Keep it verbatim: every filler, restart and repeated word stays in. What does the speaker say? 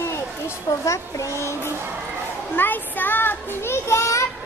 Que esse povo aprende. Mas só que ninguém.